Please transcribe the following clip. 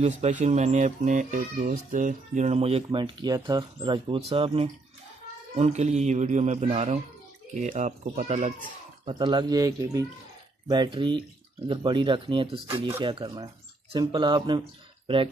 Special मैंने अपने एक दोस्त जिन्होंने मुझे कमेंट किया था, राजपूत साहब ने, उनके लिए ये वीडियो मैं बना रहा हूँ कि आपको पता लग जाए कि भी बैटरी अगर बड़ी रखनी है तो उसके लिए क्या करना है। सिंपल आपने ब्रेक।